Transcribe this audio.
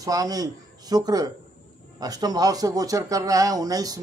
स्वामी शुक्र अष्टम भाव से गोचर कर रहे हैं। 19